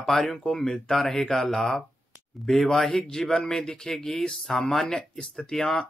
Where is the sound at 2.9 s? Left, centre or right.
Left.